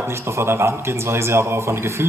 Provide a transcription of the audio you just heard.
Nicht nur von der Herangehensweise, aber auch von der Gefühl.